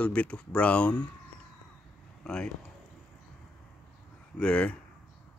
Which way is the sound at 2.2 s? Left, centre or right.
Centre.